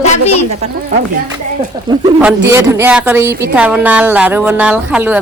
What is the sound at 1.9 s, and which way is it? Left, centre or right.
A man's voice, centre.